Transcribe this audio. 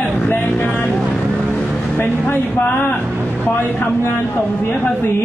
แรงงาน เป็นไพร่ฟ้าคอยทำงานส่งเสียภาษี